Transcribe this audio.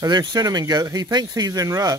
Oh, there's Cinnamon Goat. He thinks he's in rut.